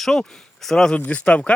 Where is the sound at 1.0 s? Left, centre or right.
Centre.